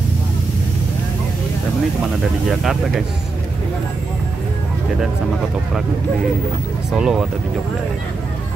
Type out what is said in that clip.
Dan ini cuma ada di Jakarta guys. Beda sama ketoprak di Solo atau di Jogja ya.